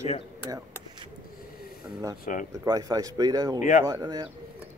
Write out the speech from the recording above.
Yeah. Yeah. And the grey face speedo, all right, doesn't it?